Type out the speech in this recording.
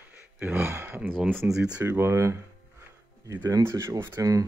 Ja, ansonsten sieht es hier überall identisch auf den